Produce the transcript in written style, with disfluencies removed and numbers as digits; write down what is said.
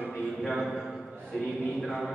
श्री वीतराग।